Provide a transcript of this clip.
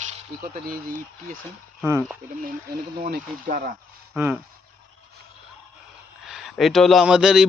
এই কথা নিয়ে যে ইটটি আছে, এটা মানে এনে কিন্তু অনেক ইট গাড়া। এটা হলো আমাদের এই।